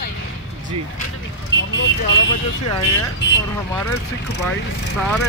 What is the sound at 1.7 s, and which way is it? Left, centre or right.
Speech, left.